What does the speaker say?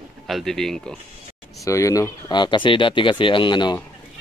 Aldevinco. So yun no, kasi dati kasi ang ano,